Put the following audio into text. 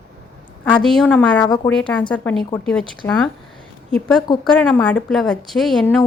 அதையும் நம்ம ரவை கூடயே ட்ரான்ஸ்ஃபர் பண்ணி கொட்டி வச்சுக்கலாம். இப்போ குக்கரை நம்ம அடுப்பில் வச்சு எண்ணெய்.